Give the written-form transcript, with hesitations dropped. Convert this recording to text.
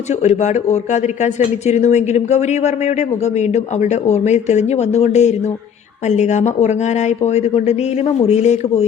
ഒരുപാട് ഓർക്കാതിരിക്കാൻ ശ്രമിച്ചിരുന്നുവെങ്കിലും ഗൗരിവർമ്മയുടെ മുഖം വീണ്ടും അവളുടെ ഓർമ്മയിൽ തെളിഞ്ഞു വന്നുകൊണ്ടേയിരുന്നു. മല്ലികാമ്മ ഉറങ്ങാനായി പോയതുകൊണ്ട് നീലിമ മുറിയിലേക്ക് പോയി.